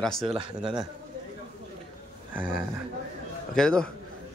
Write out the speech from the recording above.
Rasa lah tuan-tuan lah. Ha. Okey tu.